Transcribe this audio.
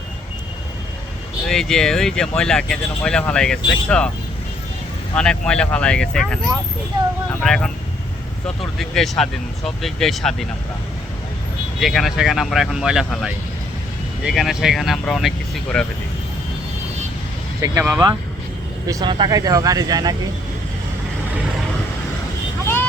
ওই যে ময়লা, কে যেন ময়লা ফালাই গেছে, দেখছো? অনেক ময়লা ফালাই গেছে এখানে। আমরা এখন চতুর্দিক দিয়ে স্বাধীন, সব দিক দিয়ে স্বাধীন আমরা। যেখানে সেখানে আমরা এখন ময়লা ফেলাই, যেখানে সেখানে আমরা অনেক কিছুই করে ফেলি, ঠিক না বাবা? পিছনে তাকাই দেখো গাড়ি যায় নাকি।